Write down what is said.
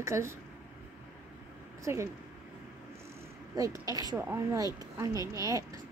Because it's like a extra arm, like on the neck.